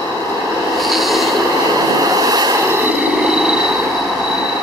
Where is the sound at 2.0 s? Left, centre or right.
Right.